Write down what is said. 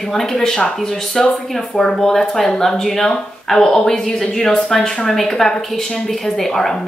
If you want to give it a shot, these are so freaking affordable. That's why I love Juno. I will always use a Juno sponge for my makeup application because they are amazing.